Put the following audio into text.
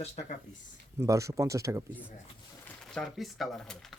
টাকা পিস। 1250 টাকা পিস। জি ভাইয়া, 4 পিস কালার হবে।